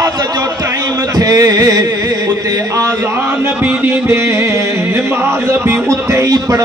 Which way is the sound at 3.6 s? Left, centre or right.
Right.